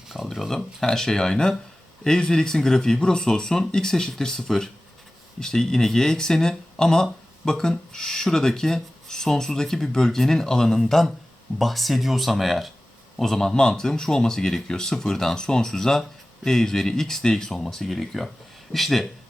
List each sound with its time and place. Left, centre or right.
0.3 s speech: centre
13.5 s speech: centre